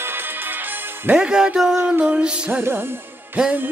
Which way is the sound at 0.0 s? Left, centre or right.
Right.